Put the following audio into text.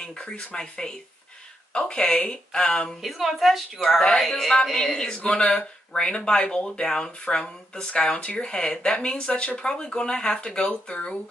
Increase my faith. Okay. He's gonna test you, all right. That does not mean he's gonna rain a Bible down from the sky onto your head. That means that you're probably gonna have to go through